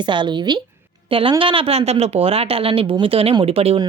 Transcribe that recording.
ఇవి. తెలంగాణ ప్రాంతంలో పోరాటాలన్నీ భూమితోనే ముడిపడి ఉన్నాయి.